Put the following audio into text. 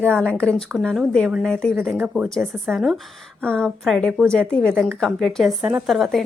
అలంకరించుకున్నాను. దేవుడిని అయితే ఈ విధంగా పూజ చేసేసాను. ఫ్రైడే పూజ అయితే ఈ విధంగా కంప్లీట్ చేస్తాను. ఆ తర్వాత.